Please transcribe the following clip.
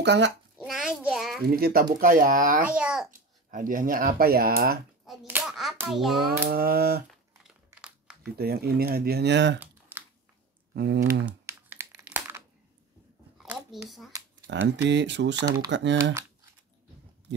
Buka nggak? Ini aja. Ini kita buka ya. Ayo. Hadiahnya apa ya? Hadiah apa ya? Wah. Kita yang ini hadiahnya. Ayo bisa. Nanti susah bukanya.